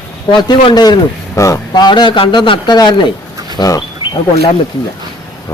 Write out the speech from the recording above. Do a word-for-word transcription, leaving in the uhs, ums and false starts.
കൊത്തി കൊണ്ടായിരുന്നു. ആ. അപ്പൊ അവിടെ കണ്ട നട്ട കാരണേ ആ. അത് കൊണ്ടാൻ പറ്റില്ല.